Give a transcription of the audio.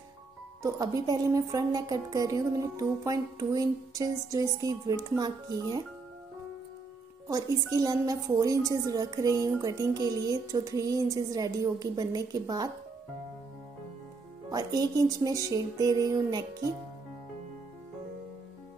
तो अभी पहले मैं फ्रंट नेक कट कर रही हूँ, तो मैंने 2.2 इंचेस जो इसकी विड्थ मार्क की है और इसकी लेंथ मैं 4 इंचेस रख रही हूँ कटिंग के लिए, जो 3 इंचेस रेडी होगी बनने के बाद। और 1 इंच मैं शेप दे रही हूँ नेक की।